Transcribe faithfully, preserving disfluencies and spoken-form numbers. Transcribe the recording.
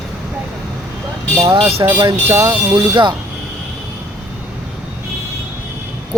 बाळासाहेबांचा मुलगा.